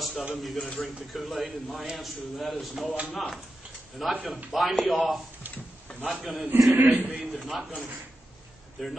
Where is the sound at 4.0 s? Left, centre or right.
Centre.